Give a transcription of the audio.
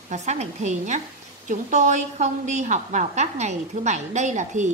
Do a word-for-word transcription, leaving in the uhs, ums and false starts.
Và xác định thì nhé. Chúng tôi không đi học vào các ngày thứ bảy. Đây là thì.